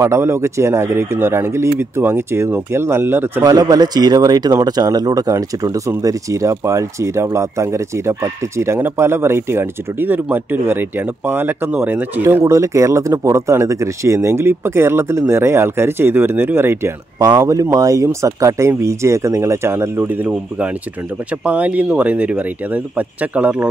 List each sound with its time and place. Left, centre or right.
0.0 s speech: right
3.4 s a man's voice: right
17.4 s speech: right; by 23.7 s centre